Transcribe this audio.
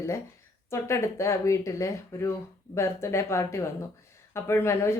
തൊട്ടടുത്ത വീട്ടിൽ ഒരു ബർത്ത്ഡേ പാർട്ടി വന്നു. അപ്പോൾ മനോജ്.